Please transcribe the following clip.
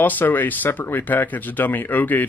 Also a separately packaged dummy O-gauge